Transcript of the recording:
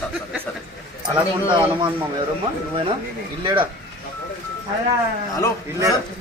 అలకుంట హనుమాన్ మామ ఎవరమ్మా? నువ్వేనా? ఇల్లేడా? హలో. ఇల్లేడా?